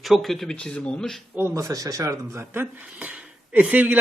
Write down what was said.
Çok kötü bir çizim olmuş. Olmasa şaşardım zaten. Sevgili